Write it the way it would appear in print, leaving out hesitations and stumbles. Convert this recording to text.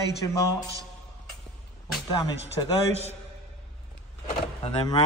Major marks or damage to those. And then round.